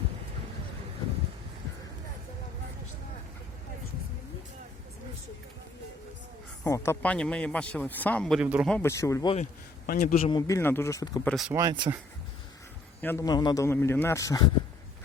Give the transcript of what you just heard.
О, та пані, ми її бачили в Самборі, в Дрогобичі, у Львові. Пані дуже мобільна, дуже швидко пересувається. Я думаю, вона давно мільйонерша.